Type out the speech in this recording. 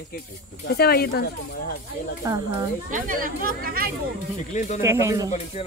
Ese vallito. Ajá. Qué genio.